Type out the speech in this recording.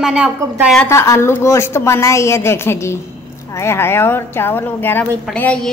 मैंने आपको बताया था आलू गोश्त बना है, ये देखें जी, आए हाय, और चावल वगैरह भी पड़े हैं। ये।